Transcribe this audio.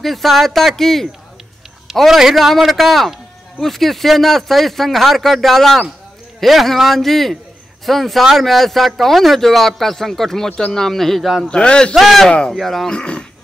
की सहायता की और अहिरावण का उसकी सेना सही संहार कर डाला। हे हनुमान जी, संसार में ऐसा कौन है जो आपका संकट मोचन नाम नहीं जानता। जय श्री राम। सिया राम।